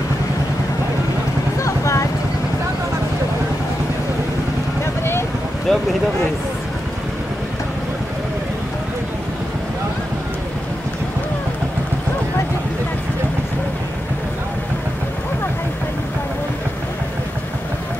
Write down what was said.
Zobacz. Dobry. Dobry, dobry.